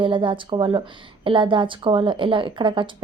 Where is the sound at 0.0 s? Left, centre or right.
Centre.